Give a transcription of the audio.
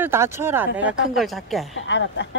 다 쳐라. 내가 큰 걸 잡게. 알았다.